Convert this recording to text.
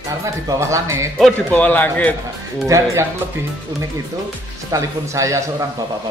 Karena di bawah langit. Oh, di bawah langit. Dan yang lebih unik itu, sekalipun saya seorang bapak-bapak.